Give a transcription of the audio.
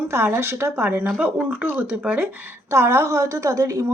তারা সেটা পারে না, বা উল্টো হতে পারে, তারা হয়তো তাদের।